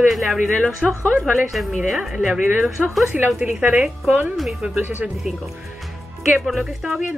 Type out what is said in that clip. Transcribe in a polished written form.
Le abriré los ojos, ¿vale? Esa es mi idea. Le abriré los ojos y la utilizaré con mi Feplay 65. Que por lo que he estado viendo